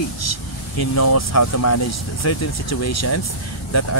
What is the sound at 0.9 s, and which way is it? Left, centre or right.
Speech, left.